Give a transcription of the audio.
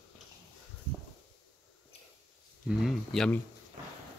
Yummy.